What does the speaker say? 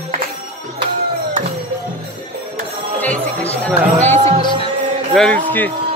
Jai Shri Krishna. Jai Shri Krishna. Where is ki?